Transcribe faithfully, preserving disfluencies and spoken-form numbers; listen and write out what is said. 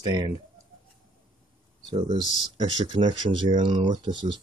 Stand. So there's extra connections here. I don't know what this is.